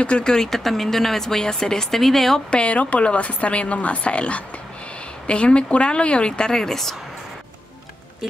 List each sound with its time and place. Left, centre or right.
0.0 s speech: left; by 2.4 s centre
2.5 s speech: left; by 7.0 s centre